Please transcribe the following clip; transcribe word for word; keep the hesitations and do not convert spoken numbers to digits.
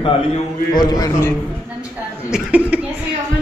खा लिए होंगे। और जी मैडम जी। नमस्कार जी, कैसे हो?